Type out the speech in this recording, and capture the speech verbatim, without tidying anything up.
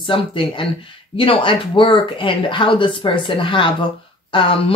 Something, and you know, at work, and how this person have um,